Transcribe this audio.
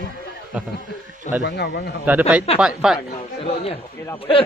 Ada. Bangau, bangau. Tak ada fight, fight, fight. Teruknya.